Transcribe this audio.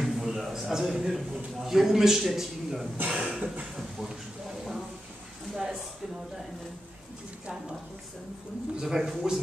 Also hier oben ist Stettin dann. Ja, genau. Und da ist genau da in diesem kleinen Ort wurde es dann gefunden. Also bei Posen.